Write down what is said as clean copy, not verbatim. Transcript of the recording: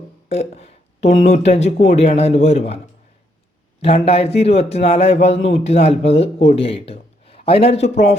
95 കോടിയാണ് അതിന്റെ വരുമാനം. 2024 ആയപ്പോൾ അത് 140 കോടിയായിട്ട്. അതിനനുസരിച്ച്.